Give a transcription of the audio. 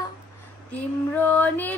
तिम्रो।